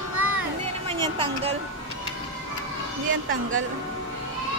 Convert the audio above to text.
Hindi naman yan tanggal. Hindi yan tanggal.